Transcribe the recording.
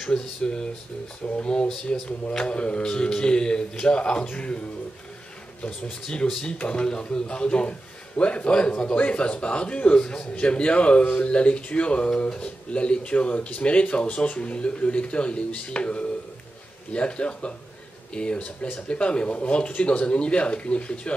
Choisi ce roman aussi à ce moment-là, qui est déjà ardu dans son style aussi, pas mal un peu. Ardu. Ouais, enfin, c'est pas ardu. J'aime bien la lecture qui se mérite, enfin, au sens où le lecteur, il est aussi il est acteur, quoi. Et ça plaît, ça plaît pas, mais on rentre tout de suite dans un univers avec une écriture.